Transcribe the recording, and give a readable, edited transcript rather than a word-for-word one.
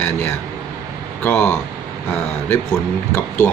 เนี่ย ก็ได้ผลกับตัว